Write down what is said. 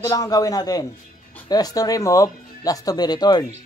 Ito lang ang gawin natin. First to remove, last to be returned.